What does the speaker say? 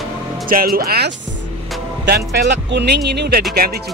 Jalu as dan velg kuning ini udah diganti juga.